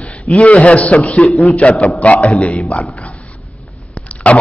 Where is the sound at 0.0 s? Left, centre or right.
Left.